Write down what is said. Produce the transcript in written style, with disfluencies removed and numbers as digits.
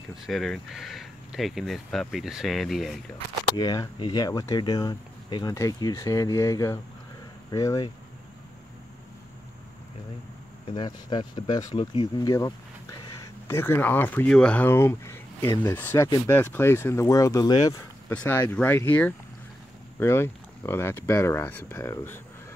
Considering taking this puppy to San Diego. Yeah? Is that what they're doing? They're going to take you to San Diego? Really? Really? And that's the best look you can give them? They're going to offer you a home in the second best place in the world to live, besides right here? Really? Well, that's better, I suppose.